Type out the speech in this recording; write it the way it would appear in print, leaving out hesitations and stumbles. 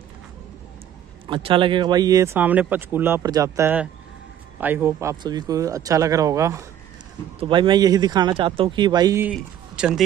अच्छा लगेगा भाई। ये सामने पंचकूला पर जाता है। I hope आप सभी को अच्छा लग रहा होगा। तो भाई मैं यही दिखाना चाहता हूँ कि भाई।